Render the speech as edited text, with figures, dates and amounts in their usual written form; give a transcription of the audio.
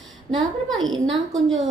நான் அப்புறமா நான் கொஞ்சம்.